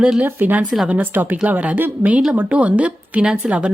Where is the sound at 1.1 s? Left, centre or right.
Right.